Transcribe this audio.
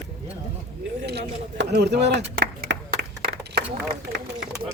ಅಲ್ಲ, ಬರ್ತೀವಿ.